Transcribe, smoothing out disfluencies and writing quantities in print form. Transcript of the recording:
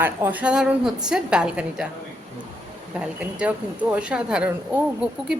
আর অসাধারণ হচ্ছে ব্যালকনিটা, ব্যালকনিটাও কিন্তু অসাধারণ। ও গপু কি।